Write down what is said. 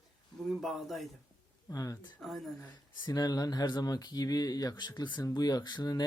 Bugün bağdaydım. Evet. Aynen öyle. Sinan lan her zamanki gibi yakışıklısın. Bu yakışıklılığı.